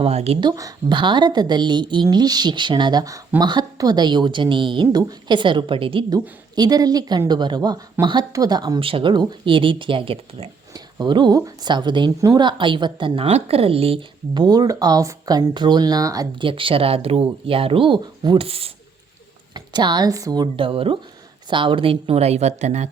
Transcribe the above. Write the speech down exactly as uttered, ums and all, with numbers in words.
ವಾಗಿದ್ದು ಭಾರತದಲ್ಲಿ ಇಂಗ್ಲಿಷ್ ಶಿಕ್ಷಣದ ಮಹತ್ವದ ಯೋಜನೆ ಎಂದು ಹೆಸರು ಪಡೆದಿದ್ದು, ಇದರಲ್ಲಿ ಕಂಡುಬರುವ ಮಹತ್ವದ ಅಂಶಗಳು ಈ ರೀತಿಯಾಗಿರ್ತದೆ. ಅವರು ಸಾವಿರದ ಎಂಟುನೂರ ಐವತ್ತ ನಾಲ್ಕರಲ್ಲಿ ಬೋರ್ಡ್ ಆಫ್ ಕಂಟ್ರೋಲ್ನ ಅಧ್ಯಕ್ಷರಾದರು. ಯಾರು? Woods, Charles wood ಅವರು ಸಾವಿರದ ಎಂಟುನೂರ ಐವತ್ತ ನಾಲ್ಕು.